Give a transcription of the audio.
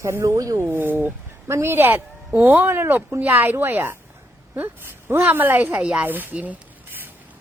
ฉันรู้อยู่ มันมีแดด โอ้แล้วหลบคุณยายด้วยอ่ะ ฮะหนูทำอะไรใส่ยายเมื่อกี้นี้